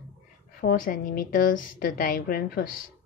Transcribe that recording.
4 centimeters the diagram first.